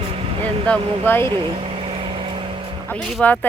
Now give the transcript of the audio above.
എന്താ 3000 രൂപ. അപ്പോൾ ഈ ഭാഗത്ത്.